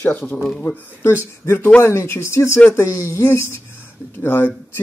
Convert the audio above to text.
Сейчас вот, то есть виртуальные частицы — это и есть те